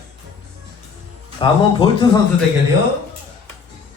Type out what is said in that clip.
다음은 볼트 선수 대결이요.